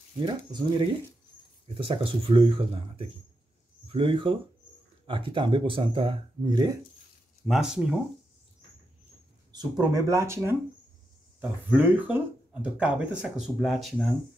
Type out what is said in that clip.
Mira, boso ta mira aki? E ta saka su vleugelnan, ata aki. Vleugel, aki tambe boso ta mir'é mas mihó. Su promé blachinan ta vleugel, anto kaba e ta saka su blachinan.